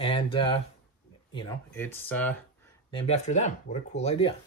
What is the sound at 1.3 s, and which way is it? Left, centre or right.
Speech, centre.